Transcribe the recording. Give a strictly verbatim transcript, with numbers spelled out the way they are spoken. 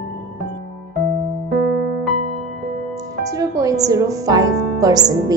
zero point zero five percent.